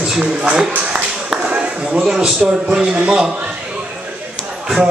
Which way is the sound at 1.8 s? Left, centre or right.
Centre.